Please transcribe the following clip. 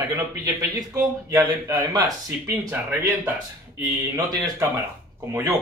Para que no pille pellizco y además si pinchas, revientas y no tienes cámara, como yo,